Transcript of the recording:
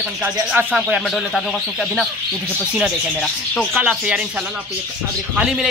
निकाल दिया। आज शाम को यार मैं डोल उतार दूंगा, क्योंकि अभी ना ये देखिए पसीना देखे मेरा। तो कल आपसे यार इंशाल्लाह ना आपको ये अभी खाली मिलेगी।